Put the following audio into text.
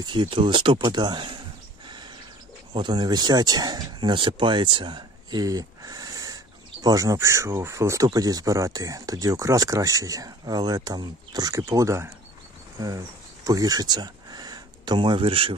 Які до листопада, от вони висять, не осипаються, і бажано б, що в листопаді збирати, тоді окрас кращий, але там трошки погода погіршиться. Тому я вирішив.